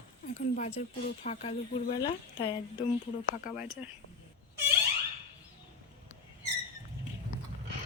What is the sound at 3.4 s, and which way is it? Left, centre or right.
Speech, centre.